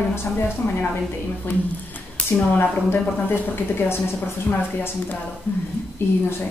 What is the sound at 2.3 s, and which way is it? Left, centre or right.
A woman's voice, left.